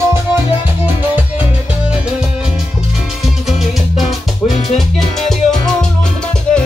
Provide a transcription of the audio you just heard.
No hay alguno que recuerde. Si tú solita fuiste quien me dio luz verde.